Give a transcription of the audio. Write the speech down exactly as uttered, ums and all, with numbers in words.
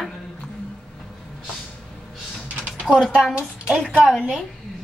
Cortamos el cable.